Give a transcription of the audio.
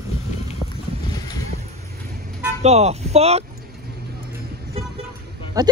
The fuck?